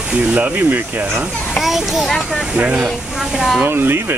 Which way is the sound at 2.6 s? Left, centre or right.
Right.